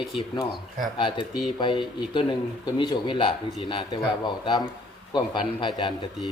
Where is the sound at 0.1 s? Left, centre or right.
Left.